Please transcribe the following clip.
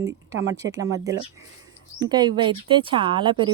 టమాటా చెట్ల మధ్యలో. ఇంకా ఇవైతే చాలా పెరిగి.